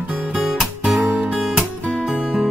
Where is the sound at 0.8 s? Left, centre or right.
Right.